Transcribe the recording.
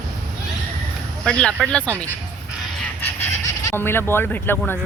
पडला पडला स्वामी. मम्मीला बॉल भेटला कोणाचा.